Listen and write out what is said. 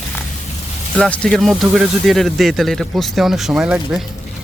প্লাস্টিকের মধ্যে করে যদি এটা দেয় তাহলে এটা পচতে অনেক সময় লাগবে।